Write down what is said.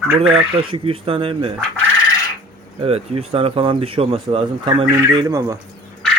Burada yaklaşık 100 tane mi? Evet, 100 tane falan dişi olması lazım. Tam emin değilim ama.